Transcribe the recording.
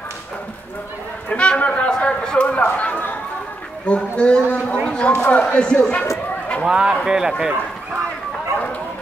Kemehla, basket kesoula. Okay, basket kesou. Wah, kehla, kehla.